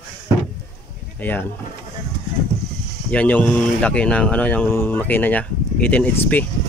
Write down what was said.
Ayan. Yan yung laki ng ano, yung makina niya, 18 HP.